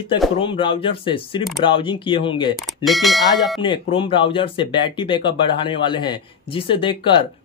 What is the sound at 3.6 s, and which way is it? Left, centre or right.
Speech, centre.